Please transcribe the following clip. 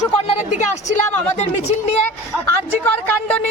কর্নারের দিকে আসছিলাম আমাদের মিছিল নিয়ে। আরজিকর কাণ্ড নিয়ে।